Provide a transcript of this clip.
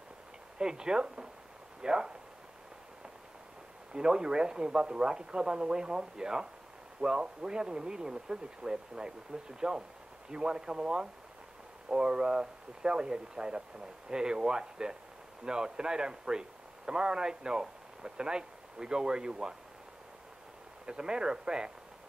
Hey, Jim? Yeah? You know, you were asking about the Rocket Club on the way home? Yeah? Well, we're having a meeting in the physics lab tonight with Mr. Jones. Do you want to come along? Or does Sally have you tied up tonight? Hey, watch that. No, tonight I'm free. Tomorrow night, no. But tonight, we go where you want. As a matter of fact,